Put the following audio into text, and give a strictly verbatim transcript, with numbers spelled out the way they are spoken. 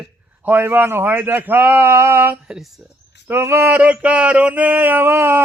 হয় বা নয় দেখা, তোমার কারণে আমার।